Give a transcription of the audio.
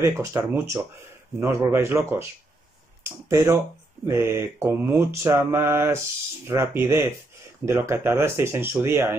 Costar mucho, no os volváis locos, pero con mucha más rapidez de lo que tardasteis en su día.